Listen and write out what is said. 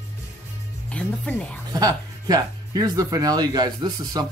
And the finale. Yeah, here's the finale, you guys. This is something.